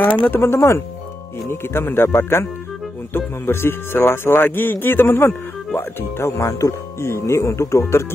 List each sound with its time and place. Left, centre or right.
0.0 s speech: left
0.4 s speech: left
1.5 s speech: left